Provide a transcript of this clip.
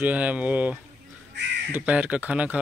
जो है वो दोपहर का खाना खा।